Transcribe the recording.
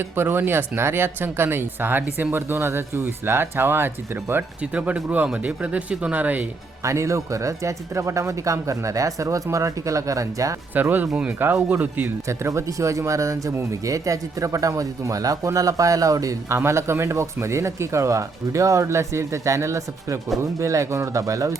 एक पर्वणी असणार यात शंका नाही. 6 डिसेंबर 2024ला छावा हा चित्रपट चित्रपटगृहामध्ये प्रदर्शित होणार आहे आणि लवकरच या चित्रपटामध्ये काम करणाऱ्या सर्वच मराठी कलाकारांच्या सर्वच भूमिका उघड होतील. छत्रपती शिवाजी महाराजांच्या भूमिकेत त्या चित्रपटामध्ये तुम्हाला कोणाला पाहायला आवडेल? आम्हाला कमेंट बॉक्समध्ये नक्की कळवा. व्हिडिओ आवडला असेल तर चॅनलला सबस्क्राईब करून बेल आयकॉनवर दाबायला.